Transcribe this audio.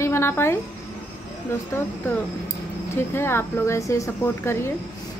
नहीं बना पाई दोस्तों, तो ठीक है, आप लोग ऐसे सपोर्ट करिए।